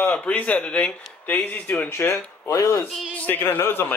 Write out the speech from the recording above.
Bree's editing. Daisy's doing shit. Layla's sticking her nose on my